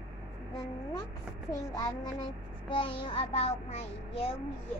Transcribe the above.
The next thing I'm gonna explain you about my yo-yo.